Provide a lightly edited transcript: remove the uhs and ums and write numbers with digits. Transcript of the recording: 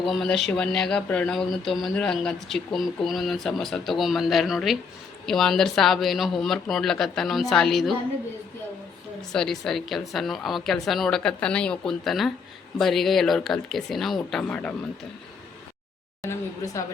ತೊಗೊಂಬಂದ ಶಿವನ್ಯಾಗ, ಪ್ರಣವಗ್ನು ತೊಗೊಂಬಂದ್ರು. ಹಂಗಂತ ಚಿಕ್ಕು ಮಿಕ್ಕು ಒಂದೊಂದು ಸಮೋಸ ತೊಗೊಂಬಂದಾರ ನೋಡ್ರಿ. ಇವ ಅಂದ್ರೆ ಸಾಬ್ ಏನೋ ಹೋಮ್ವರ್ಕ್ ನೋಡ್ಲಕತ್ತಾನ ಒಂದು ಸಾಲಿದು. ಸರಿ ಸರಿ, ಅವ ಕೆಲಸ ನೋಡಕತ್ತಾನ, ಇವ ಕುಂತಾನ. ಬರೀಗ ಎಲ್ಲರೂ ಕಲ್ತ್ ಕೇಸಿನ ಊಟ ಮಾಡಮ್ಮಂತ. ನಮ್ಮಿಬ್ರು ಸಾಬ.